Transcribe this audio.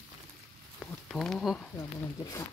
โพดโพ เดี๋ยวมันจะ